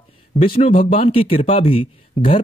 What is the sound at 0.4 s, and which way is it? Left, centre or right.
Speech, left.